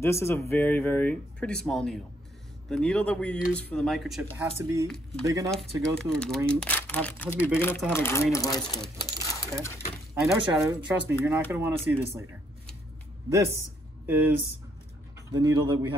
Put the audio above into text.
This is a very, very pretty small needle. The needle that we use for the microchip has to be big enough to go through a grain, has to be big enough to have a grain of rice go through it, okay? I know, Shadow, trust me, you're not gonna wanna see this later. This is the needle that we have.